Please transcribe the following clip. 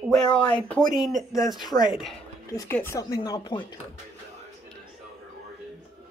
Where I put in the thread. Just get something and I'll point to it.